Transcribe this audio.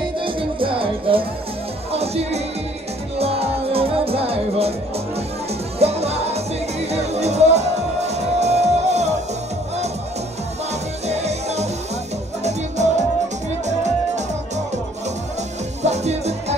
Kunt krijgen. Als je hier langer wil blijven, dan laat ik je los. Maar bedenk dan dat je nooit meer kan komen. Dat je het.